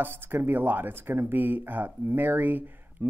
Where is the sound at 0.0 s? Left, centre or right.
Right.